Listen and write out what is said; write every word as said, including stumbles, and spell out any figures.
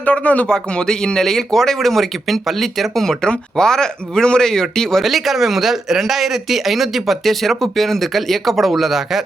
தொடர்ந்து வந்து பார்க்கும்போது, இந்நிலையில் கோடை விடுமுறைக்கு பின் பள்ளி திறப்பு மற்றும் வார விடுமுறையொட்டி வெள்ளிக்கிழமை முதல் ரெண்டாயிரத்தி ஐநூத்தி பத்து சிறப்பு பேருந்துகள் இயக்கப்பட உள்ளதாக.